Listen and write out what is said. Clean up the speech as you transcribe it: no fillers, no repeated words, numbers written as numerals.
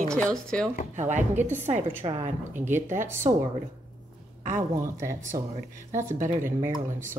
Details too. How I can get to Cybertron and get that sword. I want that sword. That's better than Marilyn's sword.